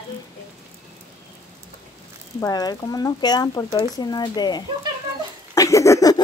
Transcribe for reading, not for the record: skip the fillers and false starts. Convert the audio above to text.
Voy a ver cómo nos quedan porque hoy sí no es de...